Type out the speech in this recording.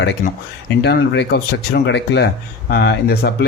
கிடைக்கணும். Internal break of ஸ்ட்ரக்சரும் கிடைக்கல, இந்த சப்ளை.